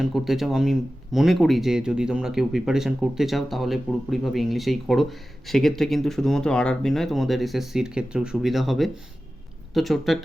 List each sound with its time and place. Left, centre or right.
0.0 s speech: centre